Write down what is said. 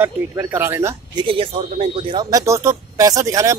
Treatment करा लेना, ठीक है। ये 100 रुपये मैं इनको दे रहा हूँ। मैं दोस्तों पैसा दिखाने।